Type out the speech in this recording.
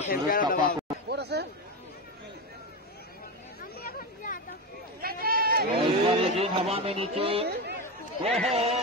सूरज थापा को और इस बार ये गेंद हवा में नीचे। ओहो।